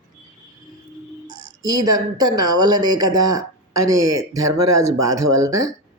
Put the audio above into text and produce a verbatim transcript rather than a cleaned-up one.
ఇదంతా నా వల్లనే కదా అనే ధర్మరాజు బాధ వలన.